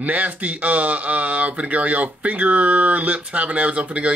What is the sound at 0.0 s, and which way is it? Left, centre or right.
Speech, right.